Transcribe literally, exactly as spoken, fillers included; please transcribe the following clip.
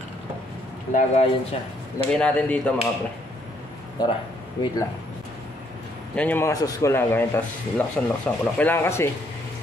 Lagayan siya. Lagay natin dito mga pre. Tara, wait lang. Yan yung mga sauce ko lagayan. Tapos laksan-laksan ko lang. Kailangan kasi.